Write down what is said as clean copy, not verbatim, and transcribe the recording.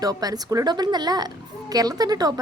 ടോപ്പായിരുന്നു. സ്കൂളിൽ ടോപ്പറെന്നല്ല, കേരളത്തിന്റെ ടോപ്പർ.